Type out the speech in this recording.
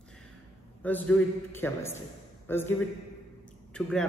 Let's do it carelessly. Let's give it to